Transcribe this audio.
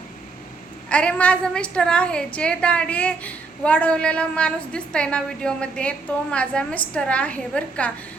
अरे, माझा मिस्टर आहे. जे दाढी वाढवलेला माणूस दिसतोय ना व्हिडिओमध्ये, तो माझा मिस्टर आहे बरं का.